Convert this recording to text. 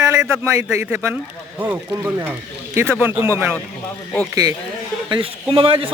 येतात मग इथे पण? हो, कुंभमेळा. इथं पण कुंभमेळा होतो. ओके, म्हणजे कुंभमेळ्याची.